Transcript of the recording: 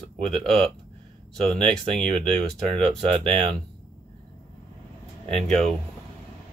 With it up. So the next thing you would do is turn it upside down and go.